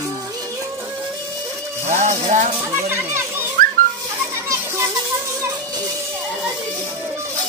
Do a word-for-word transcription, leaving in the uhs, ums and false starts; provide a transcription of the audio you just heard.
ঘোরা ঘোরা।